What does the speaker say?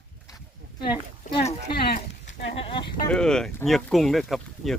เออเหยื่อกุ้งเด้อครับเหยื่อ